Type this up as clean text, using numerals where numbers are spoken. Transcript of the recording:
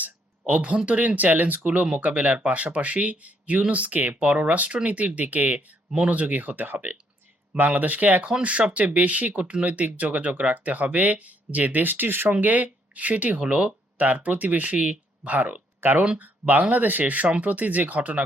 অভ্যন্তরীণ চ্যালেঞ্জগুলো মোকাবেলার পাশাপাশি ইউনূসকে পররাষ্ট্রনীতির দিকে মনোযোগী হতে হবে। বাংলাদেশকে এখন সবচেয়ে বেশি কূটনৈতিক যোগাযোগ রাখতে হবে যে দেশটির সঙ্গে, সেটি হলো তার প্রতিবেশী ভারত। কারণ বাংলাদেশে সম্প্রতি যে ঘটনা।